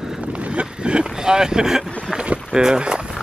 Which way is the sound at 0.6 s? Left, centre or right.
Right.